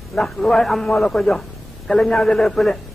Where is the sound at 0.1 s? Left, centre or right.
Centre.